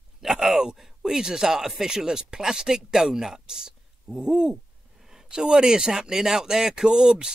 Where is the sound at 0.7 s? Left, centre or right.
Centre.